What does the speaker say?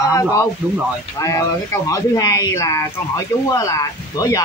Cô. Đúng rồi. Rồi cái câu hỏi thứ hai là câu hỏi chú là bữa giờ.